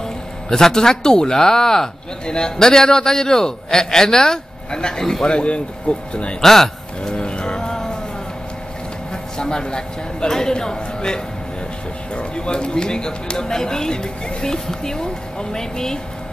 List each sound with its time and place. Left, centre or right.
0.5 s speech: centre
6.4 s speech: centre
7.0 s music: left
9.1 s a man's voice: centre